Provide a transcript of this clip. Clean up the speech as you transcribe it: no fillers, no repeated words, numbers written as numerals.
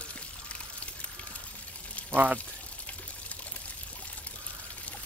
Guarda.